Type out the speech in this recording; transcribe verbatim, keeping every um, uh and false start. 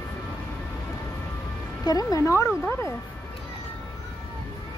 कह रहे मेनौर उधर है।